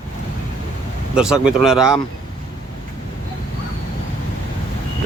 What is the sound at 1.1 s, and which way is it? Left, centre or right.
Speech, centre.